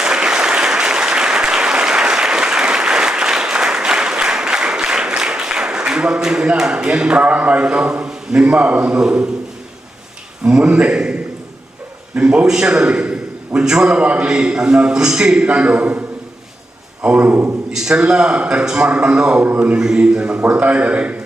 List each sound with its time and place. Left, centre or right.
0.0 s applause: centre
10.4 s a man's voice: centre; by 17.5 s right
17.7 s a man's voice: centre; by 19.7 s right
19.7 s a man's voice: centre